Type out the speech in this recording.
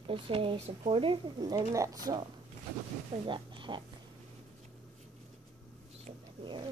It's a supporter, and then that's all for that pack. So here.